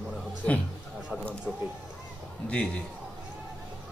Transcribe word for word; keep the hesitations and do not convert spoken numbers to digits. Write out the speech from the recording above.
মনে হচ্ছে সাধারণ চোখে। জি জি।